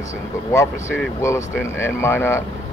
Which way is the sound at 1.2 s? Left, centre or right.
Centre.